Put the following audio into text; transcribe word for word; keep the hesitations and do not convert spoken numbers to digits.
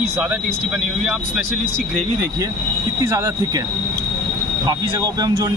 ज़्यादा टेस्टी बनी हुई है। आप स्पेशली इसकी ग्रेवी देखिए कितनी ज़्यादा थिक है। काफ़ी जगहों पे हम जो अंडा